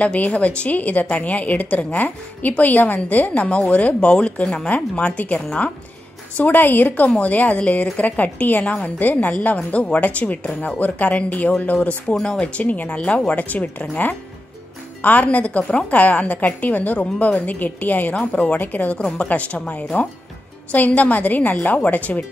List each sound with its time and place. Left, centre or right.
0.0 s a woman's voice: left
12.1 s a woman's voice: centre
20.7 s a woman's voice: left